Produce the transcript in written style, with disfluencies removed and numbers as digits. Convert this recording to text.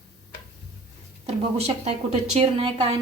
तर बघू शकताय कुठं चीर नाही काय.